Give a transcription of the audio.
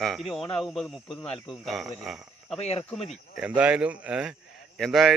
ഇനി ഓണാകുമ്പോൾ അത് 30-40 വരും. അപ്പൊ ഇറക്കുമതി. എന്തായാലും.